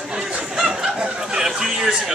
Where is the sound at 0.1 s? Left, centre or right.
Centre.